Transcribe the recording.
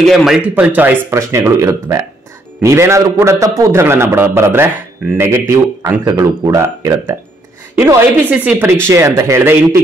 Multiple choice ಪ್ರಶ್ನೆಗಳು ಇರುತ್ತವೆ. ನೀವೇನಾದ್ರೂ ಕೂಡ ತಪ್ಪು ಉತ್ತರಗಳನ್ನ ಬರೆದ್ರೆ ನೆಗೆಟಿವ್ ಅಂಕಗಳು ಕೂಡ ಇರುತ್ತೆ. ಇನ್ನು IPCC ಪರೀಕ್ಷೆ ಅಂತ ಹೇಳಿದ್ರೆ.